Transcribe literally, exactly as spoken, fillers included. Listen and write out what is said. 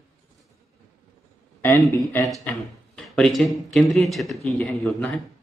N B H M. परिचय, केंद्रीय क्षेत्र की यह योजना है।